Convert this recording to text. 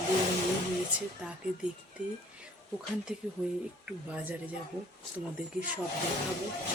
মেয়ে হয়েছে, তাকে দেখতে ওখান থেকে হয়ে একটু বাজারে যাব, তোমাদেরকে সব দেখাবো।